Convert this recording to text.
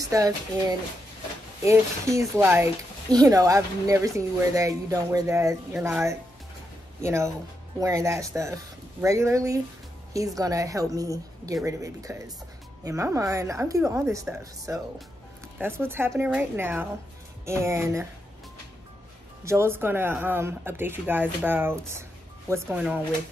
Stuff, and if he's like, you know, I've never seen you wear that, you don't wear that, you're not, you know, wearing that stuff regularly, he's gonna help me get rid of it, because in my mind, I'm keeping all this stuff. So that's what's happening right now. And Joel's gonna update you guys about what's going on with